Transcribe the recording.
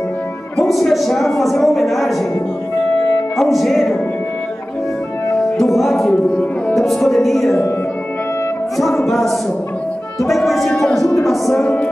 Vamos fechar, fazer uma homenagem a um gênio do rock, da psicodelia, Flávio Basso, também conhecido como Júpiter Maçã.